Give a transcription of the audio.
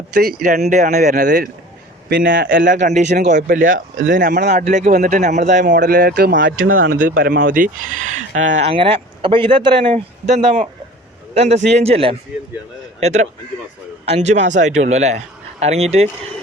2 ആണ് വരുന്നത്. പിന്നെ എല്ലാ കണ്ടീഷനും കുഴപ്പമില്ല. ഇത് നമ്മുടെ നാട്ടിലേക്ക് വന്നിട്ട് നമ്മുടേതായ മോഡലിലേക്ക് മാറ്റുന്നതാണിത് പരമാവധി. അങ്ങനെ അപ്പോൾ ഇതെത്രയാണ്? ഇതെന്താ CNG അല്ലേ? എത്ര? 5 മാസമായിട്ടുള്ളൂ അല്ലേ ഇറങ്ങിയിട്ട്?